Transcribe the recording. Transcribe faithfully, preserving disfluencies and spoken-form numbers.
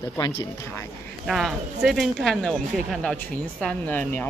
的观景台。那这边看呢，我们可以看到群山呢，鸟。